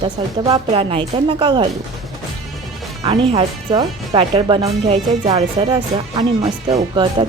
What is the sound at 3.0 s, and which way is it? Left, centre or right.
Speech, centre.